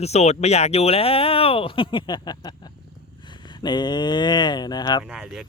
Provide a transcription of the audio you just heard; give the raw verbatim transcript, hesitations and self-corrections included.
โสดไม่อยากอยู่แล้ว นี่นะครับ ไม่น่าเรียก